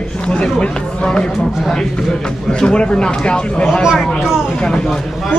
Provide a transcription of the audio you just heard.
Was it went from your Pokemon. So whatever knocked out, if it had it on, it gotta go.